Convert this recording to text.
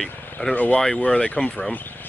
I don't know why, where they come from.